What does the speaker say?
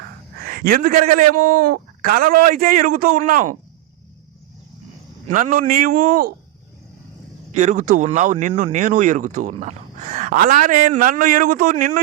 ఎందుకు ఎరగలేము? కలలో అయితే ఎరుగుతూ ఉన్నాం. నన్ను నీవు ఎరుగుతూ ఉన్నావు, నిన్ను నేను ఎరుగుతూ ఉన్నాను. అలానే నన్ను ఎరుగుతూ నిన్ను.